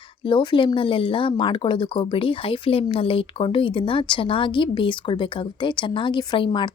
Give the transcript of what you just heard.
Low ಫ್ಲೇಮ್ನಲ್ಲೆಲ್ಲ ಮಾಡ್ಕೊಳ್ಳೋದಕ್ಕೆ ಹೋಗಬೇಡಿ, high ಫ್ಲೇಮ್ನಲ್ಲೇ ಇಟ್ಕೊಂಡು ಇದನ್ನು ಚೆನ್ನಾಗಿ ಬೇಯಿಸ್ಕೊಳ್ಬೇಕಾಗುತ್ತೆ. ಚೆನ್ನಾಗಿ ಫ್ರೈ ಮಾಡ್ತಾ.